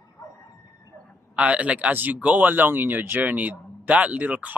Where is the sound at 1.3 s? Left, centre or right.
Right.